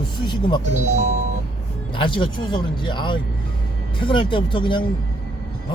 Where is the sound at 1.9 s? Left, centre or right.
Left.